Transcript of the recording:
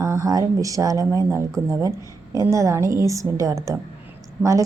ആഹാരം വിശാലമായി നൽകുന്നവൻ എന്നതാണ് ഈ ഇസ്മിന്റെ അർത്ഥം.